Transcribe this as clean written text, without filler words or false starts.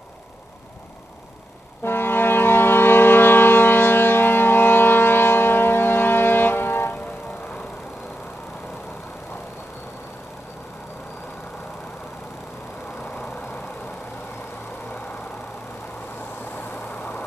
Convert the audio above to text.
(no speech)